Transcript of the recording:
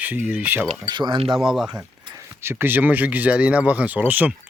Şu yürüyüşe bakın, şu endama bakın. Şu kızımın şu güzelliğine bakın. Sorosum.